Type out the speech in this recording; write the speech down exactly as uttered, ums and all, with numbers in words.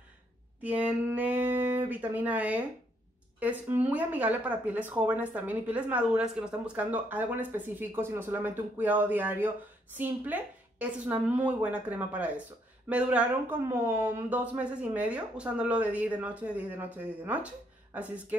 Tiene vitamina E. Es muy amigable para pieles jóvenes también y pieles maduras que no están buscando algo en específico, sino solamente un cuidado diario simple. Esta es una muy buena crema para eso. Me duraron como dos meses y medio usándolo de día y de noche, de día y de noche, de día y de noche. Así es que